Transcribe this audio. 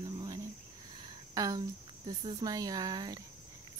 In the morning. This is my yard. It's